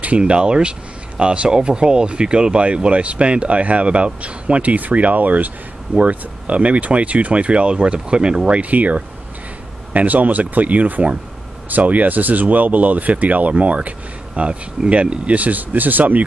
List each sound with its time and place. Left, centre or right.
0.0 s speech: right